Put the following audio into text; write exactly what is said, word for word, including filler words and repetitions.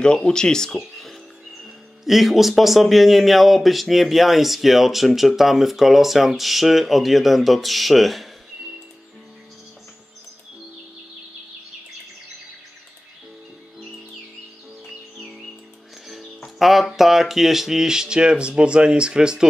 Ucisku. Ich usposobienie miało być niebiańskie, o czym czytamy w Kolosjan trzy, od jeden do trzy. A tak, jeśliście wzbudzeni z Chrystusem,